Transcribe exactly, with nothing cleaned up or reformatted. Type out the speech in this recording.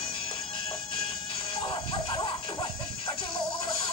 喂，大佬啊，喂，架車我。